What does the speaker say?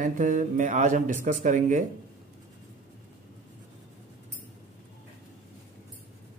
9th में आज हम डिस्कस करेंगे।